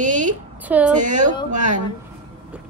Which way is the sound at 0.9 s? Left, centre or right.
Right.